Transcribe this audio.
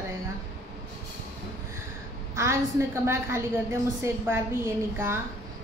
रहेगा। आज उसने कमरा खाली कर दिया, मुझसे एक बार भी ये नहीं कहा।